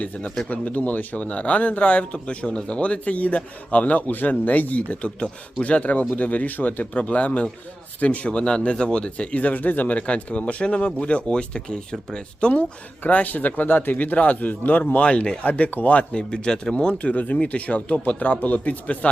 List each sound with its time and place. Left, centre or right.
0.0 s speech: left
12.5 s speech: left
14.9 s speech: left
16.9 s speech: left